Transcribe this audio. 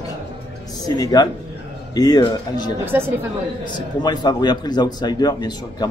Sénégal et Algérie. Donc ça, c'est les favoris. C'est pour moi les favoris. Après, les outsiders, bien sûr, le Cameroun.